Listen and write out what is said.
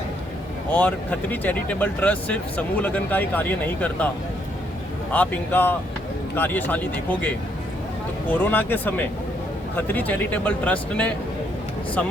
और Khatri charitable trust सिर्फ समूह लगन का ही कार्य नहीं करता। आप इनका कार्यशैली देखोगे तो कोरोना के समय खत्री चैरिटेबल ट्रस्ट ने।